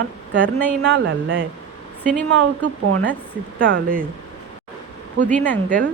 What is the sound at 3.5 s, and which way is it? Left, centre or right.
Speech, right.